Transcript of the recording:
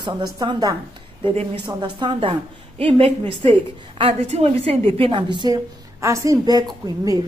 Misunderstand am, dem dey misunderstand am. He make mistake, and the thing wey be say e dey pain am be say as him beg Queen May.